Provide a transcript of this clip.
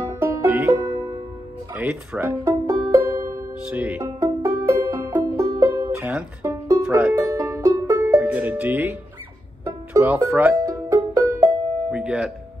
B, 8th fret, C, 10th fret, we get a D, 12th fret, we get